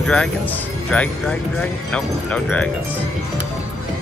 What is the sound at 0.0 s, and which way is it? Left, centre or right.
Speech, centre.